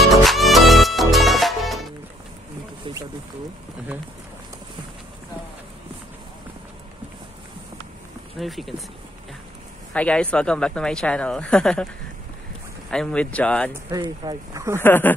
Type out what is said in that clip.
Need to take a bit. I don't know if you can see. Yeah. Hi guys, welcome back to my channel. I'm with John. Hey, hi.